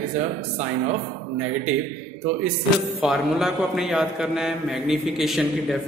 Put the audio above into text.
Is a sign of negative. तो इस formula को आपने याद करना है, मैग्निफिकेशन की।